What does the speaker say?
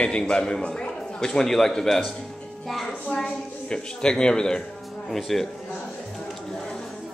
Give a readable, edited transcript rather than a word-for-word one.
Painting by Muma. Which one do you like the best? That one. Good. Take me over there. Let me see it.